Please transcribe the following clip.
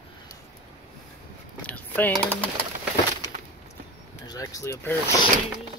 There's a fan. There's actually a pair of shoes.